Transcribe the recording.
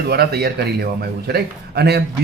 દ્વારા તૈયાર કરી લેવામાં આવ્યું છે, રાઈટ? અને